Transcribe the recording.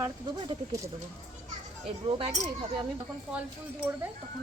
বাড়তে দেবো, এটাকে কেটে দেবো। এই গ্রো ব্যাগে এইভাবে আমি যখন ফল ফুল ধরবে তখন।